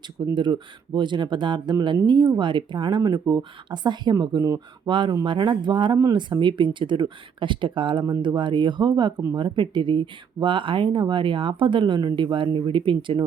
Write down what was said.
తెచ్చుకుందురు. భోజన పదార్థములన్నీ వారి ప్రాణమునకు అసహ్యమగును. వారు మరణ ద్వారములను సమీపించెదరు. కష్టకాలమందు వారు యెహోవాకు మొరపెట్టిరి, ఆయన వారి ఆపదల్లో నుండి వారిని విడిపించెను.